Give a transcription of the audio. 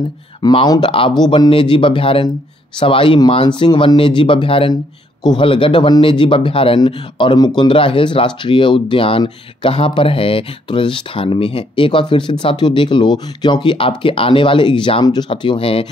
Mount Abu वन्यजीव अभ्यारण्य, सवाई मानसिंह वन्यजीव अभ्यारण्य, कुंभलगढ़ वन्यजीव अभ्यारण्य और मुकुंदरा हिल्स राष्ट्रीय उद्यान कहाँ पर है? तो राजस्थान में है। एक बार फिर से साथियों देख लो, क्योंकि आपके आने वाले एग्जाम जो साथियों हैं।